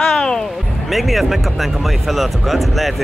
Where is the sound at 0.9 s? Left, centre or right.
Centre.